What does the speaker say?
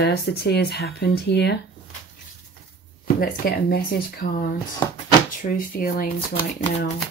Adversity has happened here. Let's get a message card. True feelings right now.